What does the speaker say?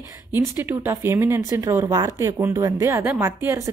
Institute of எமினன்ஸ்ன்ற ஒரு வார்த்தையை கொண்டு வந்து அதை மத்திய அரசு.